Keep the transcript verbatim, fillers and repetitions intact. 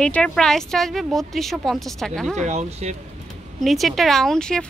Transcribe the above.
এটার প্রাইসটা আসবে বত্রিশশো পঞ্চাশ টাকা। হ্যাঁ, রাউন্ড শেপ, নিচেরটা রাউন্ড শেপ।